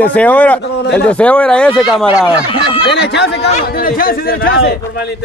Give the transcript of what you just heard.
El deseo era ese, camarada. Dele chance, camarada, dele chance, dele chance.